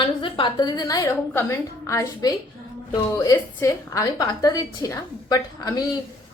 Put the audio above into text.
মানুষদের পাত্তা দিতে না, এরকম কমেন্ট আসবেই, তো এসছে। আমি পাত্তা দিচ্ছি না, বাট আমি